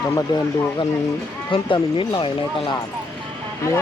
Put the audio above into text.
เรามาเดินดูกันเพิ่มเติมอีกนิดหน่อยในตลาด